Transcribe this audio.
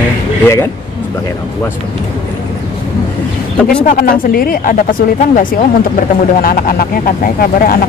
Iya kan? Sebagai orang tua seperti itu. Mungkin Kak Kenang sendiri ada kesulitan nggak sih Om untuk bertemu dengan anak-anaknya? Katanya kabarnya anak